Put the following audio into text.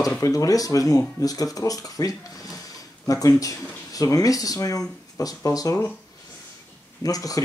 Завтра пойду в лес, возьму несколько отростков и на каком-нибудь особом месте своем посажу немножко.